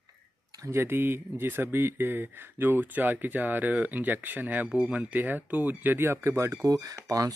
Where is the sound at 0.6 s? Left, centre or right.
Right.